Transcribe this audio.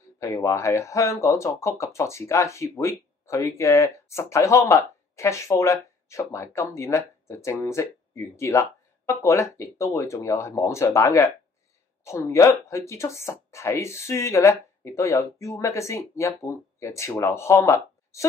譬如話係香港作曲及作詞家協會佢嘅實體刊物 Cash Flow 咧出埋今年咧就正式完結啦。不過咧，亦都會仲有係網上版嘅。同樣去結束實體書嘅咧，亦都有 U Magazine 呢一本嘅潮流刊物。